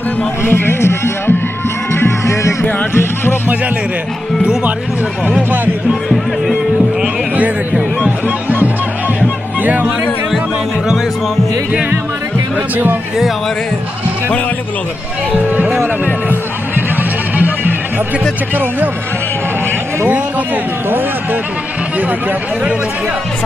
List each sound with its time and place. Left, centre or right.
0.4 s speech: left
1.9 s music: left
2.9 s speech: left
9.6 s speech: right
15.3 s speech: right
16.3 s music: right
18.5 s speech: right